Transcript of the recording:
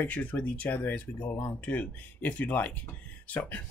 Pictures with each other as we go along too, if you'd like. So.